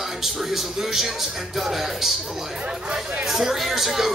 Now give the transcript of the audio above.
Times for his illusions and dub acts alike. 4 years ago,